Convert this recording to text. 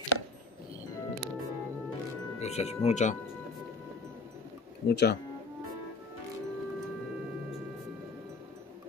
よしよし、もーちゃん。もーちゃん。